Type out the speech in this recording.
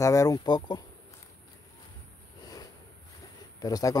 A ver un poco, pero está con